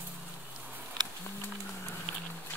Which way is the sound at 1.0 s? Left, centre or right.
Right.